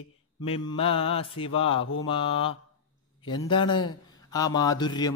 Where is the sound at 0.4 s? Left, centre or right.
Centre.